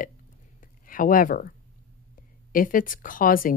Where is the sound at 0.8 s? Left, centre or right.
Left.